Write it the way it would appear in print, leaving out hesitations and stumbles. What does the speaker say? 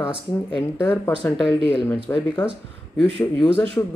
Asking enter percentile d elements. Why? Because user should